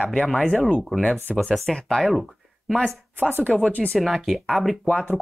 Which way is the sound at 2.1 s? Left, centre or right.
Centre.